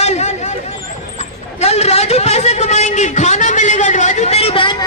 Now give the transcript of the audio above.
चल राजू पैसे कमाएंगी, खाना मिलेगा। राजू तेरी बहन।